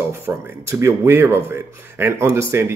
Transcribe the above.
From it, to be aware of it and understand the